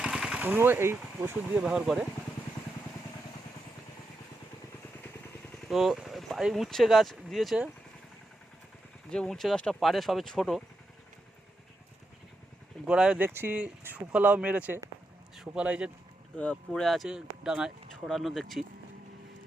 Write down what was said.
উনিও এই ওষুধ দিয়ে ব্যবহার করে। তো এই উচ্ছে গাছ দিয়েছে, যে উচ্ছে গাছটা পাড়ে সবে ছোট, গোড়ায় দেখছি সুফলাও মেরেছে, সুফলায় যে পড়ে আছে ডাঙায় ছড়ানো দেখছি।